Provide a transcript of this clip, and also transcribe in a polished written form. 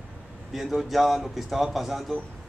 Viendo ya lo que estaba pasando.